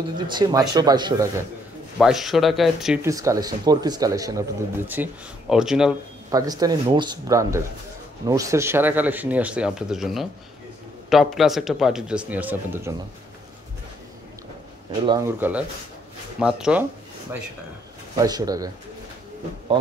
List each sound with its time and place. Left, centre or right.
0.3 s speech: centre
2.0 s speech: centre
6.3 s speech: centre
15.0 s speech: centre
18.1 s speech: centre